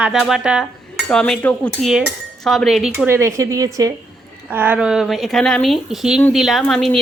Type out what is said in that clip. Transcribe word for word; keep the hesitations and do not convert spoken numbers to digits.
আদা বাটা, টমেটো কুচিয়ে সব রেডি করে রেখে দিয়েছে। আর এখানে আমি হিং দিলাম। আমি।